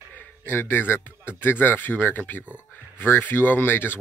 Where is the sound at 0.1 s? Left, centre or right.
Left.